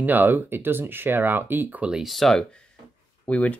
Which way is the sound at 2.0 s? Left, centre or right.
Centre.